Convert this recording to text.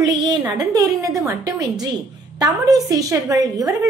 நடந்தேறினது மட்டுமின்றி தம்முடைய சீஷர்கள் இவர்கள்.